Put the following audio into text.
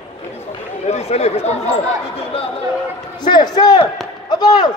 Allez, allez, reste en mouvement. Serre, serre, avance.